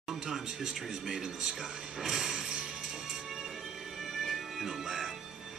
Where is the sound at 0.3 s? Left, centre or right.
Centre.